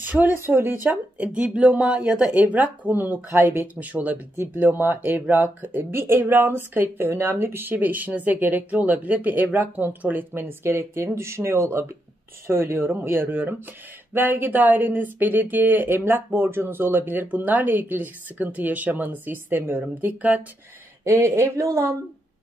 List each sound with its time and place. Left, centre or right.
0.0 s speech: right
0.8 s speech: centre
21.2 s speech: right